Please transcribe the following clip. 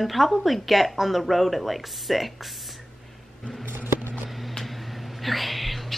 And probably get on the road at like 6. Okay.